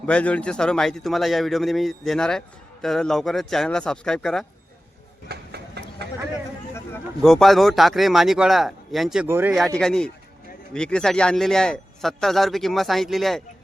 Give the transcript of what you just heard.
बैलजोडीची सर्व माहिती तुम्हाला या व्हिडिओमध्ये मी देणार आहे, तर लवकरच चॅनलला सबस्क्राईब करा. गोपाल भाऊ ठाकरे माणिकवाडा यांचे गोरे या ठिकाणी विक्रीसाठी आणलेले आहे. 70,000 रुपये किंमत सांगितलेली आहे.